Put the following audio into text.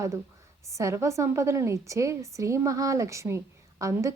సర్వ సంపదలనిచ్చే శ్రీ మహాలక్ష్మి. అందుకే.